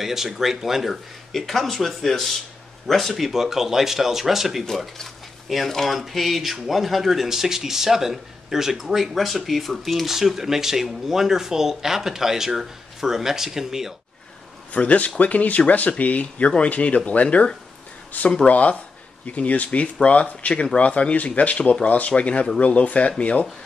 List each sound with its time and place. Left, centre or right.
0.0 s speech: centre
4.6 s speech: centre
14.7 s speech: left